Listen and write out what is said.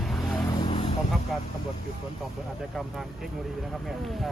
กองบังคับการตำรวจสืบสวนสอบสวนอาชญากรรมทางเทคโนโลยีนะครับเนี่ย